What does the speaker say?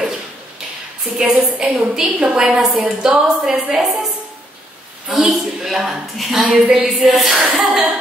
Así que ese es el Untip, lo pueden hacer 2, 3 veces. Y sí, relajante. Ay, es delicioso.